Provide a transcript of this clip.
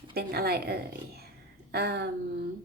เป็นอะไรเอ่ย